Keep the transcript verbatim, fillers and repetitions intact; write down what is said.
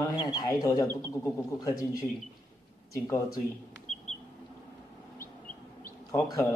抬头这样咕咕咕咕咕咕喝进去，真古锥，口渴。